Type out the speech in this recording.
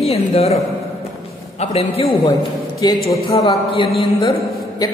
અંદર આપણે એમ કેવું હોય કે ચોથા વાક્યની અંદર એક